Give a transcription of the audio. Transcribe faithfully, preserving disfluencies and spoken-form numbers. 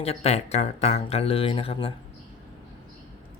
จะแตกต่างกันเลยนะครับนะ